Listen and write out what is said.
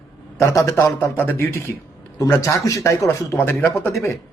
তারা তাদের তাহলে তাদের ডিউটি কি? তোমরা যা খুশি তাই করো, শুধু তোমাদের নিরাপত্তা দিবে?